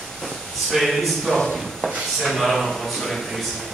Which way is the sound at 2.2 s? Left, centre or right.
Centre.